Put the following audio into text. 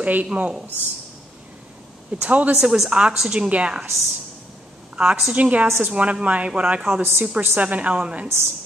8 moles. It told us it was oxygen gas. Oxygen gas is one of my, what I call the super 7 elements.